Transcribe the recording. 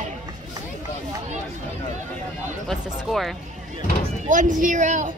What's the score? 1-0.